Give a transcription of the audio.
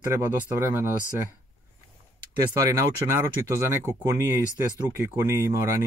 Treba dosta vremena da se te stvari nauče, naročito za nekog ko nije iz te struke i ko nije imao ranije.